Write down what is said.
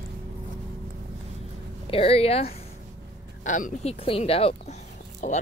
Area. He cleaned out a lot.